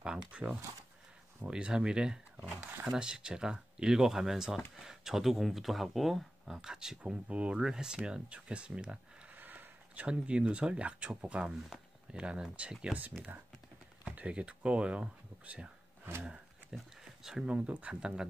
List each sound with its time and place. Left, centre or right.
0.0 s speech: centre
6.5 s speech: centre
9.3 s a sound: right
10.0 s speech: right
16.7 s speech: centre
17.5 s speech: right